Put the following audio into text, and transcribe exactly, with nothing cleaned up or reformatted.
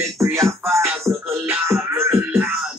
Three I fives look alive, look alive.